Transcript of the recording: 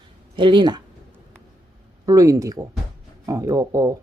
벨리나 블루 인디고 요거.